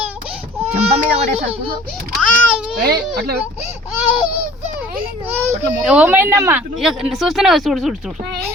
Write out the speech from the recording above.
చెంప మీద పడేసారు. అట్లా. ఏమైందమ్మా? ఇక చూస్తున్నావు, చూడు చూడు చూడు.